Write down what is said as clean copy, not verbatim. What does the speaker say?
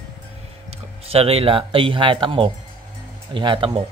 Series là i281, i281.